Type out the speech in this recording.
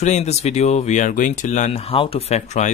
Today in this video we are going to learn how to factorize